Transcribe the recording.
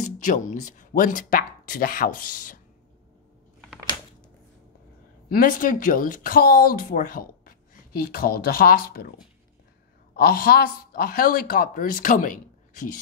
Jones went back to the house. Mr. Jones called for help. He called the hospital. A helicopter is coming, he